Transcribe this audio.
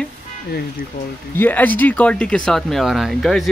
HD quality. ये HD quality के साथ में आ रहा है गाइस।